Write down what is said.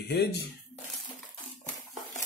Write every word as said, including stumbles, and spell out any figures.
Rede.